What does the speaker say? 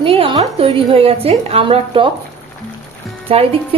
আমার তৈরি হয়ে গেছে আমড়ার টক। চারিদিক থেকে।